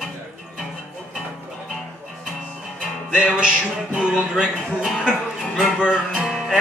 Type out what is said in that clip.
They were shooting pool, drinking pool, burning.